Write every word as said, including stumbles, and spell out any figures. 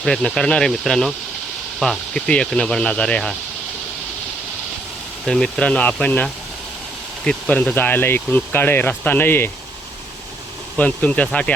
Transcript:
प्रयत्न करणार आहे मित्रांनो. पहा किती एक नंबर नजारा आहे हा. तर मित्रांनो, आपण ना तिथपर्यंत जायला इकडून काढे रस्ता नाही आहे, पण तुमच्यासाठी.